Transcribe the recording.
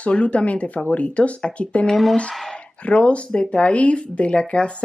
Absolutamente favoritos. Aquí tenemos Rose de Taif de la casa